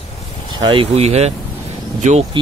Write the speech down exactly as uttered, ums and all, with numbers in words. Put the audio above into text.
छाई हुई है, जो कि।